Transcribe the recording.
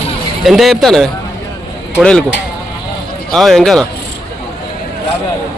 ఎంత చెప్తాను కొడేలకు? ఇంకానా?